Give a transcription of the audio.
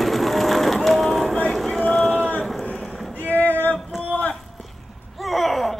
Oh my God! Yeah, boy!